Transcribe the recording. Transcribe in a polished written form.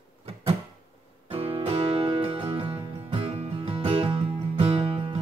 (no speech)